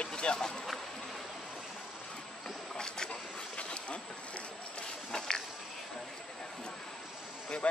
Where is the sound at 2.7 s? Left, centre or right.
Centre.